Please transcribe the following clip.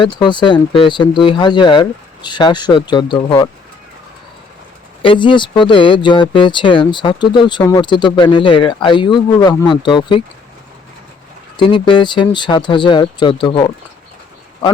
হোসেন পেয়েছেন 2714 vote. AGS পদে জয় পেয়েছেন ছাত্রদল সমর্থিত প্যানেলের আইয়ুবুর রহমান তৌফিক, তিনি পেয়েছেন 7014 ভোট।